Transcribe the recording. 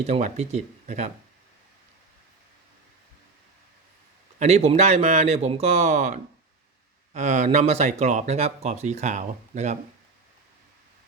จังหวัดพิจิตรนะครับ อันนี้ผมได้มาเนี่ยผมก็ นำมาใส่กรอบนะครับ กรอบสีขาวนะครับ